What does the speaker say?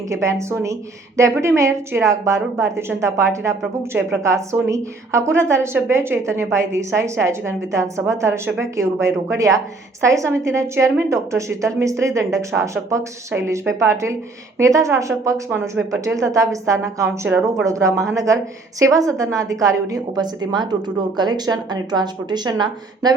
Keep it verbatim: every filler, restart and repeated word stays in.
પિંકીબેન સોની, deputy mayor Chirag Barot, Bharatiya Janata પાર્ટીના પ્રમુખ જયપ્રકાશ સોની, અકોટા ધારાસભ્ય ચૈતન્યભાઈ દેસાઈ, સયાજીગંજ વિધાનસભા ધારાસભ્ય કેયુરભાઈ રોકડિયા, સ્થાયી સમિતિના ચેરમેન ડોક્ટર શીતલ મિસ્ત્રી, દંડક શાસક પક્ષ શૈલેષભાઈ પાટીલ, નેતા શાસક પક્ષ મનોજભાઈ પટેલ તથા વિસ્તારના કાઉન્સિલરો, વડોદરા મહાનગર સેવા સદનના અધિકારીઓની ઉપસ્થિતિમાં door to door collection અને ટ્રાન્સપોર્ટેશનના નવીન.